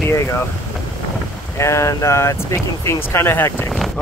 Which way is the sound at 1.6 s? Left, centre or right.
Left.